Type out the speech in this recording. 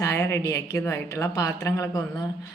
ചായ റെഡിയാക്കിയതുമായിട്ടുള്ള പാത്രങ്ങളൊക്കെ ഒന്ന്